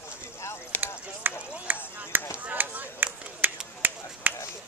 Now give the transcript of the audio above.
Out front, both.